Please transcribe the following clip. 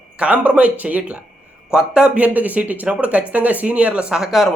Compromise చేయట్లా. కొత్త అభ్యర్థికి సీట్ ఇచ్చినప్పుడు ఖచ్చితంగా సీనియర్ల సహకారం.